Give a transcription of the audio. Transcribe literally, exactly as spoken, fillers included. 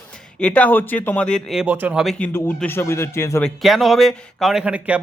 এটা হচ্ছে তোমাদের এবছর হবে, কিন্তু উদ্দেশ্য বিধ চেঞ্জ হবে। কেন হবে? কারণ এখানে।